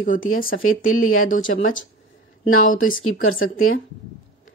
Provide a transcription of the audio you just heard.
होती है। सफ़ेद तिल लिया है 2 चम्मच, ना हो तो स्किप कर सकते हैं।